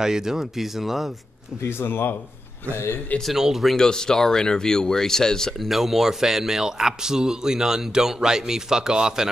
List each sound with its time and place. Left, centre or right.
0.0 s speech: centre
1.6 s speech: left
3.3 s speech: centre
3.7 s speech: centre
5.6 s speech: centre